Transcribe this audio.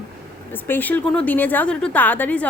Special কোনো দিনে যাও তাহলে একটু তাড়াতাড়ি যাও।